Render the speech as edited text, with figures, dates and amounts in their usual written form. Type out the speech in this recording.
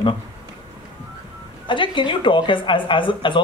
You know. Ajay, can you talk as